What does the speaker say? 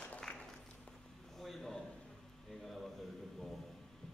恋の映画ラバという曲を。